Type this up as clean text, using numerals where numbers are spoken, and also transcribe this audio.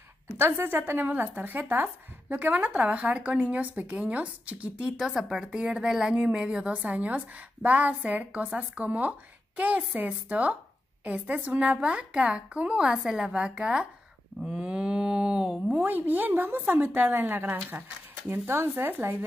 Entonces ya tenemos las tarjetas. Lo que van a trabajar con niños pequeños, chiquititos, a partir del año y medio, 2 años, va a ser cosas como, ¿qué es esto? Esta es una vaca. ¿Cómo hace la vaca? Mu. Muy bien, vamos a meterla en la granja. Y entonces la idea